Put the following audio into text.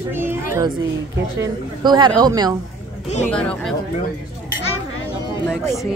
Cozy kitchen. Who had oatmeal? Who got oatmeal? Lexi.